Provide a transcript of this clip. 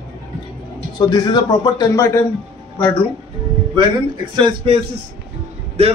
So this is a proper 10 by 10 bedroom wherein extra space is there.